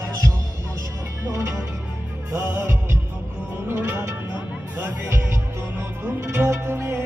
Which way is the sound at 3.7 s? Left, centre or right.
Centre.